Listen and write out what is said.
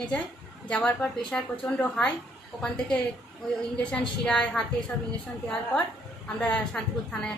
যায়। যাওয়ার পর প্রেশার প্রচণ্ড হাই, ওখান থেকে ওই ইঞ্জেকশান শিরায় হাতে সব ইঞ্জেকশন দেওয়ার পর আমরা শান্তিপুর থানায়।